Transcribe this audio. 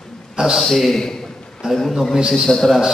Hace algunos meses atrás.